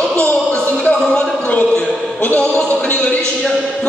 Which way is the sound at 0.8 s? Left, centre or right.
Centre.